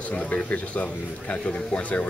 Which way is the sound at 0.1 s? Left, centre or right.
Left.